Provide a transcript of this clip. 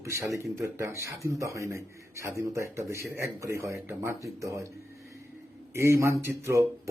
সালে কিন্তু একটা স্বাধীনতা হয় নাই। স্বাধীনতা একটা দেশের একবারই হয়, একটা মানচিত্র হয়। এই মানচিত্র।